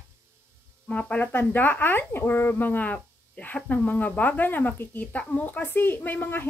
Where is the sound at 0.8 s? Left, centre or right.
Centre.